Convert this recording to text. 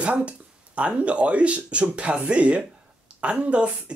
Fangt an, Euch schon per se anders